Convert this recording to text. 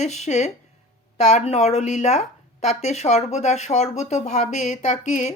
উদ্দেশ্যে তার নরলীলা, তাতে সর্বদা সর্বতোভাবে তাকে।